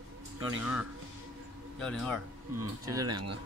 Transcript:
102。 102。嗯，就这两个。